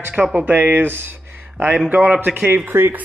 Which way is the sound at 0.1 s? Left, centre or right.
Right.